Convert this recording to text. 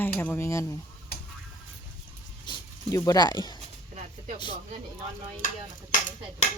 ย คันบ่มีเงิน อยู่บ่ได้ ขนาดเขาเจ้าก่อเฮือนให้นอนน้อยเดียวนะ เขาเจ้ายังใส่ตะปู